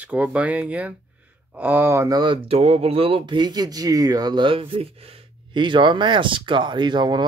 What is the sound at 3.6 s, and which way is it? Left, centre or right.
Speech, right.